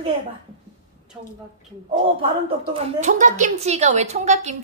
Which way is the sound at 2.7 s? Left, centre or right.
Right.